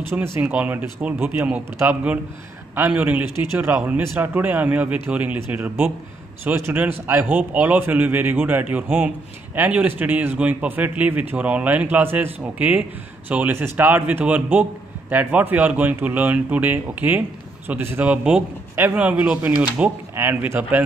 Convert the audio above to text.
Sumit Singh Convent School, Bhupiya, Pratapgarh. I am your English teacher Rahul Misra. Today I am here with your English reader book. So students, I hope all of you will be very good at your home and your study is going perfectly with your online classes. Okay, so let's start with our book, that what we are going to learn today. Okay, so this is our book. Everyone will open your book and with a pencil.